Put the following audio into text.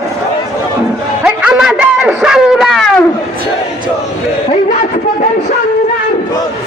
আমাদের সংগ্রাম, এই রাজপথের সংগ্রাম।